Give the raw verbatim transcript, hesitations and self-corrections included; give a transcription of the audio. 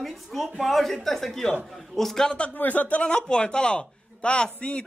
Me desculpa, mas o jeito tá isso aqui, ó. Os caras tá conversando até lá na porta, tá lá, ó. Tá assim.